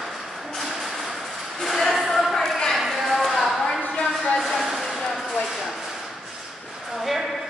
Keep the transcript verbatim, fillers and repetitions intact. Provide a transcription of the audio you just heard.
Do this little part again. Go uh, orange jump, red jump, blue jump, white jump. Oh, here?